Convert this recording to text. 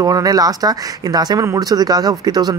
உடனே லாஸ்ட்டாக இந்த அசைன்மெண்ட் முடிச்சதுக்காக 50,000.